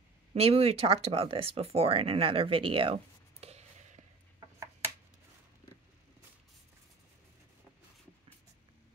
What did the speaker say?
Maybe we've talked about this before in another video.